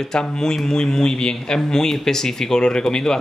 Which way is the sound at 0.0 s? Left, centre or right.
Centre.